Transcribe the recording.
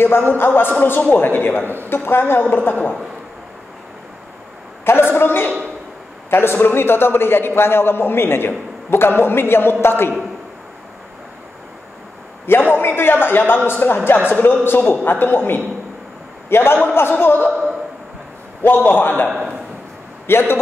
Dia bangun awal sebelum subuh lagi dia bangun. Itu perangai orang bertakwa. Kalau sebelum ni tuan-tuan boleh jadi perangai orang mukmin aja. Bukan mukmin yang muttaqi. Yang mukmin tu yang bangun setengah jam sebelum subuh, itu mukmin. Yang bangun lepas subuh tu, wallahu a'lam. Yang tu.